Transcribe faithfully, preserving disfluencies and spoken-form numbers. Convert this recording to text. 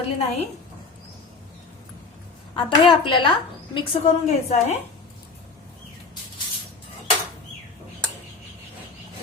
नाही. आता हे आपल्याला मिक्स करून घ्यायचं आहे.